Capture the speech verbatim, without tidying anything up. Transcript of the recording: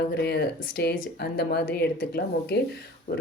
ஆகிற ஸ்டேஜ் அந்த மாதிரி எடுத்துக்கலாம். ஓகே, ஒரு.